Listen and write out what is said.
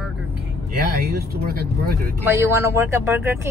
Burger King. Yeah, I used to work at Burger King. Why you wanna work at Burger King?